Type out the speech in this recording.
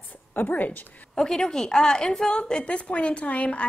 a bridge. Okie dokie. Infill, at this point in time, I